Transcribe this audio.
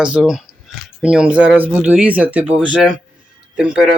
В ньому зараз буду різати, бо вже температура.